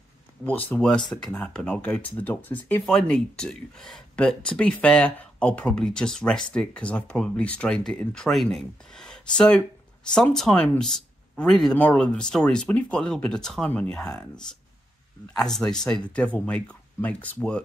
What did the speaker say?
What's the worst that can happen? I'll go to the doctors if I need to. But to be fair, I'll probably just rest it because I've probably strained it in training. So sometimes, really, the moral of the story is when you've got a little bit of time on your hands, as they say, the devil makes work.